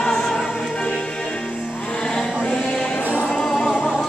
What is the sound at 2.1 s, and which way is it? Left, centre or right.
Chant, centre.